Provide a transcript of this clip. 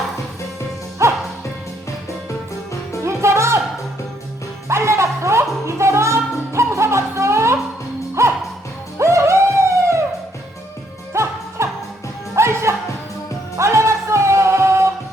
1절은 빨래 박수, 2절은 청소 박수. 하! 후후! 자, 자, 아이씨, 빨래 박수.